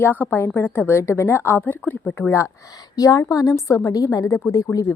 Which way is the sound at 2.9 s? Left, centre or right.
Left.